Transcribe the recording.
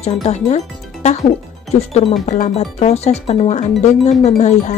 Contohnya, tahu justru memperlambat proses penuaan dengan memelihara.